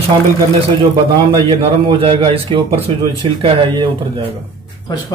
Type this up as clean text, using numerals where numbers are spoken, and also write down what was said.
शामिल करने से जो बादाम है ये नरम हो जाएगा, इसके ऊपर से जो छिलका है ये उतर जाएगा।